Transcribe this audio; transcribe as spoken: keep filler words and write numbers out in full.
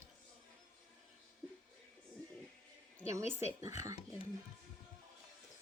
ยังไม่เสร็จนะคะเดี๋ยว